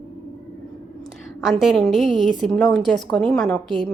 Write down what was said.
అంతేనండి. ఈ సిమ్లో ఉంచేసుకొని మనకి.